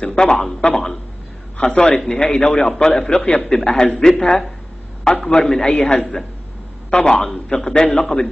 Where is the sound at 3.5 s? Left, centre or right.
Centre.